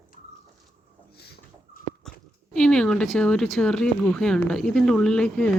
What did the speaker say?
ഇനി അങ്ങോട്ട് ഒരു ചെറിയ ഗുഹയുണ്ട്. ഇതിന്റെ ഉള്ളിലേക്ക്.